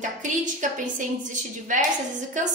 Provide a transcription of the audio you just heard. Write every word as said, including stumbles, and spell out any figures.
Crítica, pensei em desistir diversas vezes e cansei.